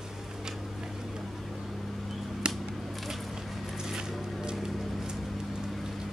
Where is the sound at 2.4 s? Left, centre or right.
Right.